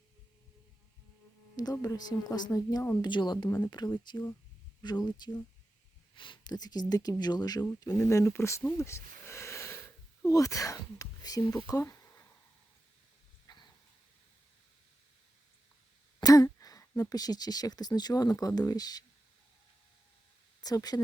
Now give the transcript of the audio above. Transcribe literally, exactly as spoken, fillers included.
Добре, всім класного дня. Он бджола до мене прилетіла. Вже улетіла. Тут якісь дикі бджоли живуть. Вони, мабуть, проснулися. От. Всім пока. Напишіть, чи ще хтось ночував на кладовищі. Це взагалі.